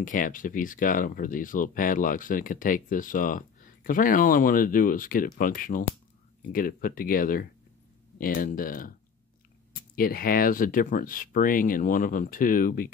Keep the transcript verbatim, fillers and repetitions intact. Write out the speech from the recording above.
Caps if he's got them for these little padlocks, then it can take this off. Because right now all I want to do is get it functional and get it put together. And uh, it has a different spring in one of them too, because